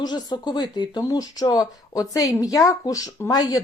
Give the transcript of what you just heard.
Дуже соковитий, тому що оцей м'якуш має.